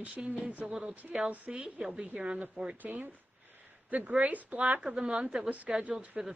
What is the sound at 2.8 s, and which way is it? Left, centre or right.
Speech, right.